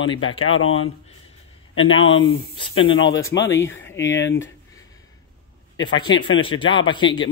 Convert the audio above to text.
Money back out on. And now I'm spending all this money, and if I can't finish a job, I can't get